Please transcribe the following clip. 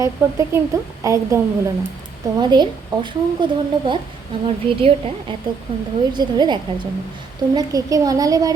করতে কিন্তু একদম ভুলো না। তোমাদের অসংখ্য ধন্যবাদ আমার ভিডিওটা এতক্ষণ ধৈর্য ধরে দেখার জন্য। তোমরা কে কে বানালে বাড়ি?